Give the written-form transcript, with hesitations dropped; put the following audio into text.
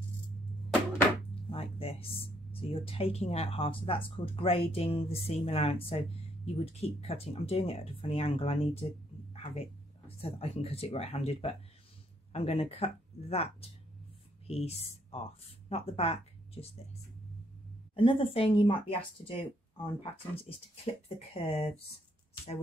Like this. So you're taking out half, so that's called grading the seam allowance. So you would keep cutting. I'm doing it at a funny angle. I need to have it so that I can cut it right-handed, but I'm going to cut that piece off, not the back, just this. Another thing you might be asked to do on patterns is to clip the curves. So